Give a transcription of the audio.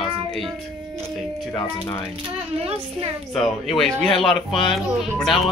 2008, I think, 2009. So anyways, we had a lot of fun. We're now